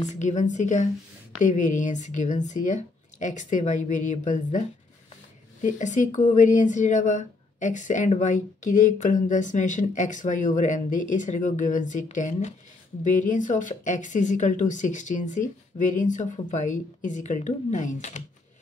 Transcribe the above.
Given سیگا تے very اینس given سیگا x تے y very ایبلز دا۔ تے اسیں کوویری اینس جیہڑا وا x and y کیہدے equal ہوندا؟ Summation x y over n دے۔ ایہہ ساڈے کول given C 10۔ Variance of x is equal to 16 C، variance of y is equal to 9 C۔